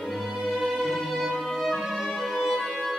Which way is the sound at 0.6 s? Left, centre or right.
Centre.